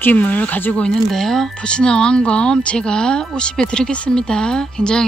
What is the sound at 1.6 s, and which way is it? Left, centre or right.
Speech, left.